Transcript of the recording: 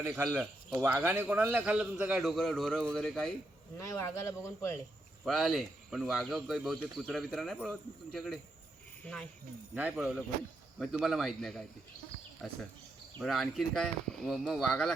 खाल्लं. वाघाने कोणाला नाही खाल्लं तुमचं काय ढोकरं ढोरं वगैरे काही? नाही, वाघाला बघून पळले. पळाले. पण वाघ काही बहुतेक कुत्रा बित्रा नाही पळवत तुमच्याकडे? नाही. नाही पळवलं कोणी? मग तुम्हाला माहीत नाही काय ते असं. बरं, आणखीन काय? मग वाघाला.